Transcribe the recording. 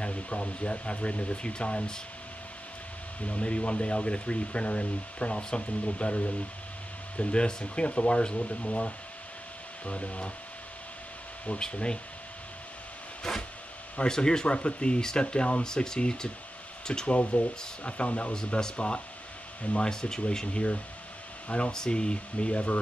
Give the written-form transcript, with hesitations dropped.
Had any problems yet. I've ridden it a few times. You know, maybe one day I'll get a 3D printer and print off something a little better than this and clean up the wires a little bit more. But works for me. All right, so here's where I put the step down 60 to 12 volts. I found that was the best spot in my situation here. I don't see me ever